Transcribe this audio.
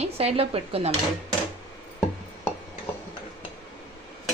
సైడ్లో పెట్టుకుందామండి.